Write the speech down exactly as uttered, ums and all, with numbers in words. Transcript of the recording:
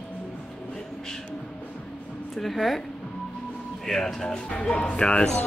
Did it hurt? Yeah, a tad. Guys,